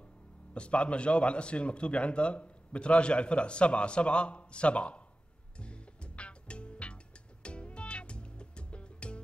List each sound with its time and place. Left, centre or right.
0.6 s a man's voice: left
5.6 s music: left